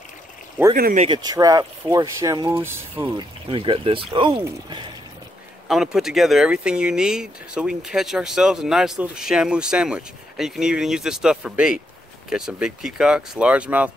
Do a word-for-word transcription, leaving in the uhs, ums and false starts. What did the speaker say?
We're gonna make a trap for Shamoos food. Let me get this. Oh! I'm gonna put together everything you need so we can catch ourselves a nice little Shamoos sandwich. And you can even use this stuff for bait. Catch some big peacocks, largemouth.